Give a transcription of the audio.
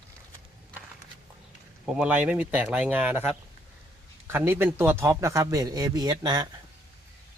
พวงมาลัยไม่มีแตกลายงานะครับ คันนี้เป็นตัวท็อปนะครับเบรก ABS นะฮะ